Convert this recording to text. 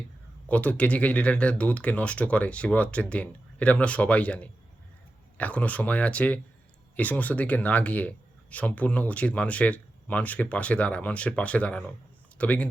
কত KG KG litre litre দুধকে নষ্ট করে শিবরাত্রির দিন, এটা আমরা সবাই জানি। এখনও সময় আছে এই সমস্ত দিকে না গিয়ে সম্পূর্ণ উচিত মানুষকে পাশে দাঁড়ানো, তবেই কিন্তু।